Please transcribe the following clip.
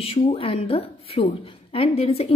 Tissue and the floor, and there is an